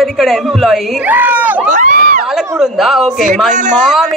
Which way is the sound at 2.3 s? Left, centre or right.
Centre.